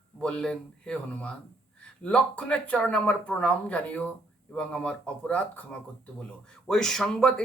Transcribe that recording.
বললেন, হে হনুমান, লক্ষ্মণের চরণে আমার প্রণাম জানিও এবং আমার অপরাধ ক্ষমা করতে বলো। ওই সংবাদ।